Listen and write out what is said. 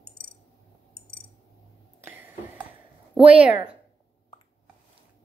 Where?